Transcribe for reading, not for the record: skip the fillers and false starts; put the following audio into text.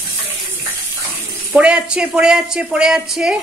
পড়ে যাচ্ছে, পড়ে যাচ্ছে, পড়ে যাচ্ছে।